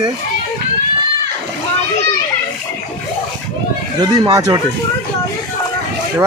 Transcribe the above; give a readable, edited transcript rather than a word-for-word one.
যদি মাছ ওঠে। এবার।